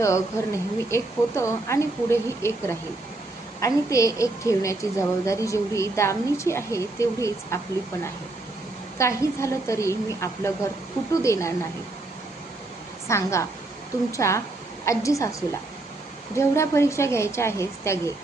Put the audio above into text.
घर नेहमी एक होतं आणि पुढेही एक राहील आणि ते एक ठेवण्याची जबाबदारी जेवढी दामिनीची आहे तेवढीच आपली पण आहे. काही झालं तरी मी आपलं घर फुटू देणार नाही. सांगा तुमच्या आजीसासूला. जेवढ्या परीक्षा घ्यायच्या आहेत त्या घे.